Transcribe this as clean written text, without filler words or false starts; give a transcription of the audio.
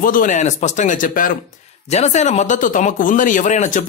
ఇవ్వదు అని ఆయన స్పష్టంగా చెప్పారు. జనసేన మద్దతు తమకు ఉందని ఎవరైనా.